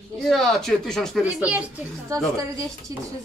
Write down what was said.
Ja cię, 1400. Wybierzcie sobie. 143.